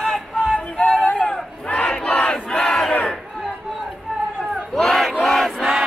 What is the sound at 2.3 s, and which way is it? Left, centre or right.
Crowd, centre.